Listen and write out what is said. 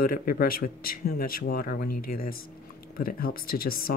Load up your brush with too much water when you do this, but it helps to just